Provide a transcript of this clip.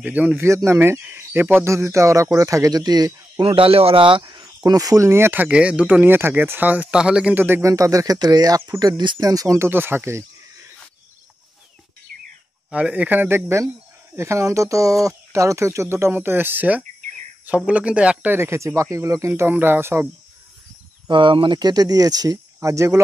যেমন ভিয়েতনামে এই পদ্ধতিটা ওরা করে থাকে, যদি কোনো ডালে ওরা কোনো ফুল নিয়ে থাকে, দুটো নিয়ে থাকে, তাহলে কিন্তু দেখবেন তাদের ক্ষেত্রে 1 ফুটের ডিস্টেন্স অন্তত থাকে। আর এখানে দেখবেন, এখানে অন্তত 13 থেকে 14টা মতো এসছে। সবগুলো কিন্তু একটাই রেখেছি, বাকিগুলো কিন্তু আমরা সব মানে কেটে দিয়েছি। আর যেগুলো